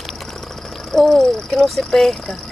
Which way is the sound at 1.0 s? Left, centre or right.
Centre.